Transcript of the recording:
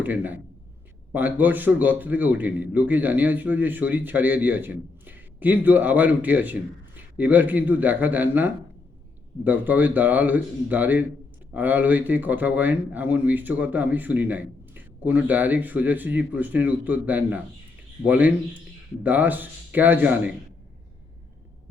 ওঠেন নাই। 5 বৎসর গর্ত থেকে ওঠেনি। লোকে জানিয়াছিল যে শরীর ছাড়িয়া দিয়াছেন, কিন্তু আবার উঠিয়াছেন। এবার কিন্তু দেখা দেন না, তবে দ্বারের আড়াল হইতে কথা বলেন, এমন মিষ্ট কথা আমি শুনি নাই। কোনো ডাইরেক্ট সোজাসুজি প্রশ্নের উত্তর দেন না, বলেন দাস ক্যা জানে।